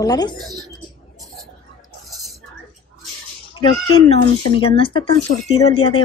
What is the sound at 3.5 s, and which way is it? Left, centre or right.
A woman's voice, centre.